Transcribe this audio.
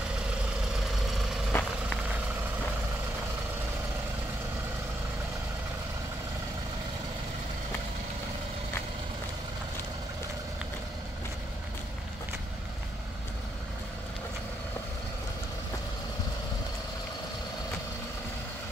(no speech)